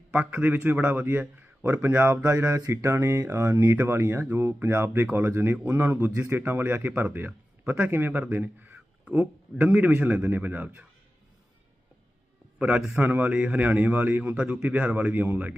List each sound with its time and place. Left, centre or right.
0.1 s a man's voice: centre
12.5 s a man's voice: centre